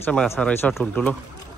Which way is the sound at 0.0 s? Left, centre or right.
Centre.